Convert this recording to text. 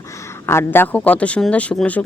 আর দেখো কত সুন্দর শুকনো শুকনো।